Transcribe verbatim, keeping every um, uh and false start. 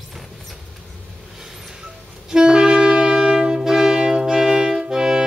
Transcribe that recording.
(no speech)